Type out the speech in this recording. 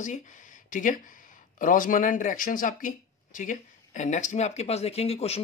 ये, ठीक है, रोजमन एंड रिएक्शंस आपकी, ठीक है। एंड नेक्स्ट में आपके पास देखेंगे क्वेश्चन।